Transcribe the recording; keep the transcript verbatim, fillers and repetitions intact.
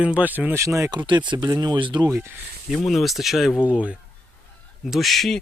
Він, бачите, він починає крутитися, біля нього ось другий. Йому не вистачає вологи. Дощі.